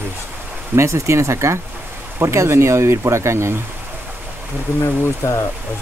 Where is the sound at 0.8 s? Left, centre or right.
Right.